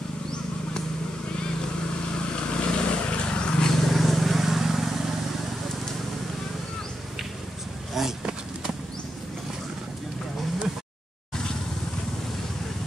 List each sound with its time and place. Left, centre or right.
2.1 s vehicle: left
3.8 s vehicle: centre
8.0 s a sound: centre